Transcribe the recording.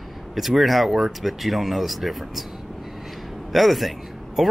It's weird how it works, but you don't notice the difference. The other thing, over